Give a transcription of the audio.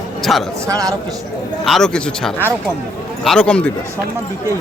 ছাড় আছে। ছাড় আরো কিছু কম। আরো কিছু ছাড়। আরো কম দিবে। আরো কম দিবে। সম্মান দিতেই।